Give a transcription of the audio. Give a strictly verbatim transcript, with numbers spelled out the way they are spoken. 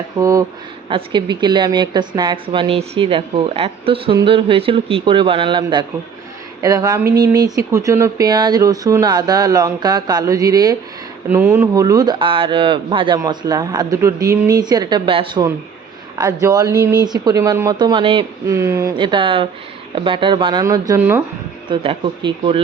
দেখো, আজকে বিকেলে আমি একটা স্ন্যাক্স বানিয়েছি। দেখো এত সুন্দর হয়েছিল, কি করে বানালাম দেখো। এ দেখো, আমি নিয়ে নিয়েছি কুচনো পেঁয়াজ, রসুন, আদা, লঙ্কা, কালো জিরে, নুন, হলুদ আর ভাজা মশলা, আর দুটো ডিম নিয়েছি আর একটা বেসন, আর জল নিয়ে নিয়েছি পরিমাণ মতো, মানে এটা ব্যাটার বানানোর জন্য। তো দেখো কী করলাম।